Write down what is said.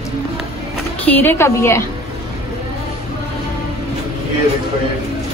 खीरे का भी है। ये देखो ये।